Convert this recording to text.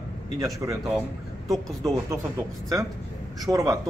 Eng yaxshi ko'rgan taomim 9 dollar 99 sent, sho'rva.